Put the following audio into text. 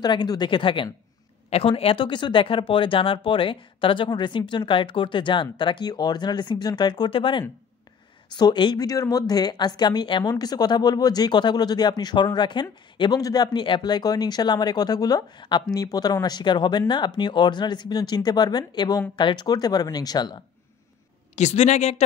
তারা কিন্তু দেখে থাকেন। এখন এত কিছু দেখার পরে, জানার পরে তারা যখন racing pigeon collect করতে যান, তারা কি original racing pigeon collect করতে পারেন? সো এই ভিডিওর মধ্যে আজকে আমি এমন কিছু কথা বলবো যেই কথাগুলো যদি আপনি স্মরণ রাখেন এবং যদি আপনি অ্যাপ্লাই করেন ইনশাল্লাহ আমার এই কথাগুলো, আপনি প্রতারণার শিকার হবেন না, আপনি original racing pigeon চিনতে পারবেন এবং কালেক্ট করতে পারবেন ইনশাল্লাহ। কিছুদিন আগে একটা